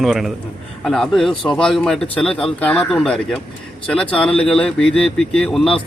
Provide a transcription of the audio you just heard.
പറയുന്നത്. അല്ല, അത് സ്വാഭാവികമായിട്ട് ചില അത് കാണാത്തതുകൊണ്ടായിരിക്കാം ചില ചാനലുകൾ BJPക്ക് ഒന്നാം.